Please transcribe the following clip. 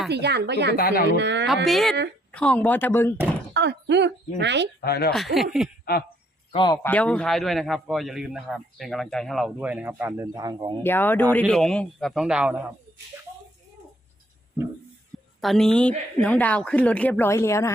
สิย่านบ่ย่านเสือนะ เอาปิดห้องบอทะเบิง เอ้ยฮึไหน ตายแล้วอ่ะก็ฝาก เดี๋ยว ทิ้งท้ายด้วยนะครับ ก็อย่าลืมนะครับ เป็นกำลังใจให้เราด้วยนะครับ การเดินทางของ เดี๋ยวดูเด็ก พี่หลงกับน้องดาวนะครับ ๆ ตอนนี้น้องดาวขึ้นรถเรียบร้อยแล้วนะคะ